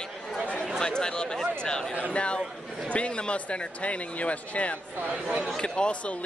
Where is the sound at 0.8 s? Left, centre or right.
Centre.